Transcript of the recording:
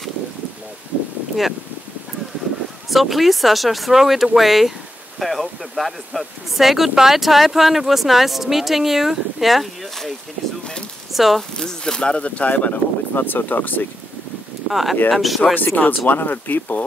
Yeah. So please, Sasha, throw it away. I hope the blood is not too Say goodbye, Taipan. It was nice meeting you. Yeah. Here, hey, can you zoom in? So this is the blood of the taipan. I hope it's not so toxic. I'm sure it's not. Kills 100 people.